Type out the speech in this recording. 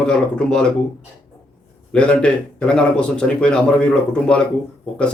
కుటుంబాలకు, లేదంటే తెలంగాణ కోసం చనిపోయిన అమరవీరుల కుటుంబాలకు ఒక్క.